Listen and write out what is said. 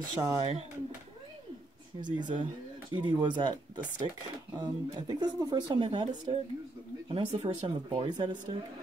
Shy. Here's Iza. Edie was at the stick. I think this is the first time they've had a stick. I know it's the first time the boys had a stick.